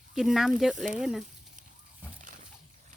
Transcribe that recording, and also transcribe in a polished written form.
กินน้ำเยอะเลยนะ